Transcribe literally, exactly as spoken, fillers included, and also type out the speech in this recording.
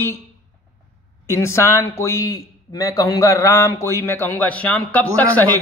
इंसान, कोई मैं कहूंगा राम, कोई मैं कहूंगा श्याम, कब तक सहेगा?